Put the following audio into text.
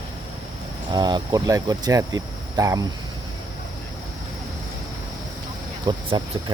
กดไลค์กดแชร์ติดตาม กด Subscribe.